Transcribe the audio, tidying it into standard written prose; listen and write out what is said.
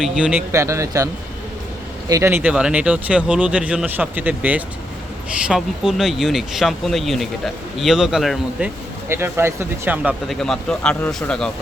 Unique প্যাটার্নে চান, এটা নিতে পারেন। এটা হচ্ছে হলুদের জন্য সবচেয়ে বেস্ট, সম্পূর্ণ ইউনিক, সম্পূর্ণ ইউনিক। এটা ইয়েলো কালারের মধ্যে। এটার প্রাইস তো দিচ্ছি আমরা আপনাদেরকে মাত্র 1800 টাকা অফার।